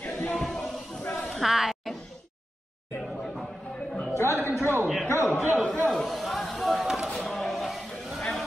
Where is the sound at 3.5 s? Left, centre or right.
Centre.